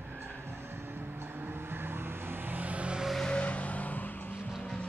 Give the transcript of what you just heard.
(no speech)